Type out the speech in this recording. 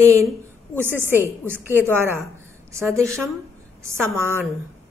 तेन उससे, उसके द्वारा, सदृशम समान।